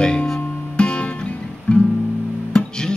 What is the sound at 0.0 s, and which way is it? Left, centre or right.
Music, centre.